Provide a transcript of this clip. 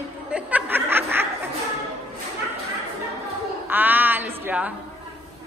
Alles klar.